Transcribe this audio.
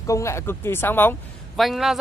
Công nghệ cực kỳ sáng bóng. Vành la.